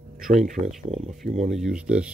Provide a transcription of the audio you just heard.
Train transformer if you want to use this.